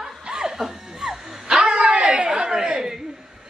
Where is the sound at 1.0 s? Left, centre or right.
Centre.